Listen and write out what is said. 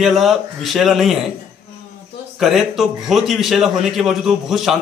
विषैला नहीं है, करे तो बहुत ही विषैला होने के बावजूद वो बहुत शांत।